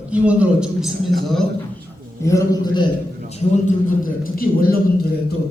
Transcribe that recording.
임원으로 쭉 있으면서 여러분들의 회원들분들, 특히 원로분들의 또.